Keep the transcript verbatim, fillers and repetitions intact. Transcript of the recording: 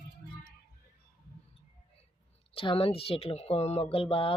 చామంతి చెట్లు మొగ్గలు బాగా.